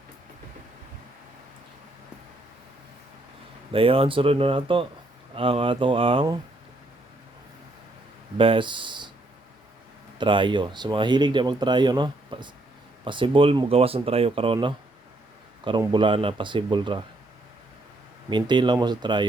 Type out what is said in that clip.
Dayon sunod na nato ang ato ang best trio. So mga hilig di mag-trio, no? Possible mo gawas ang trio karon, no? Karong bulana possible ra. Maintain lang mo sa trio.